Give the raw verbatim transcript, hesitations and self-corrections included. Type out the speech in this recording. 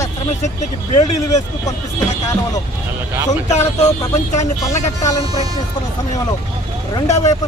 శ్రమశక్తికి బేడీలు వేస్తూ పంపిస్తున్న కాలంలో, సుంకాలతో ప్రపంచాన్ని కొల్లగట్టాలని ప్రయత్నిస్తున్న సమయంలో, రెండో వైపు.